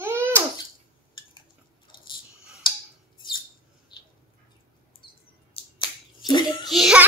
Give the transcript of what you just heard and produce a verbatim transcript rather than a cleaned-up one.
এটা কি?